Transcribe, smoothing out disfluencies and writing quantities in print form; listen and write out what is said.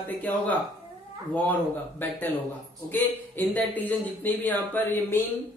पे क्या होगा? वॉर होगा, बैटल होगा। Okay, in that reason जितने भी यहाँ पर ये मेन।